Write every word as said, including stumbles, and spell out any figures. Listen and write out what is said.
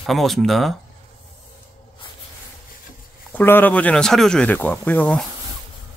다 먹었습니다. 콜라 할아버지는 사료 줘야 될 것 같고요.